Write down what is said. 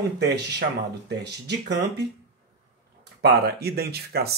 Um teste chamado teste de Camp para identificação.